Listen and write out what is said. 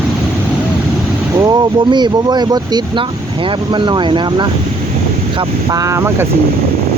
โอ้ บ่มี บ่ติดเนาะ แหเพิ่นมันน้อยนะครับนะ ครับ ปลามันก็สิ